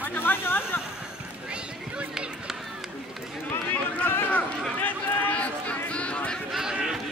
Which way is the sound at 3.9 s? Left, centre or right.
Left.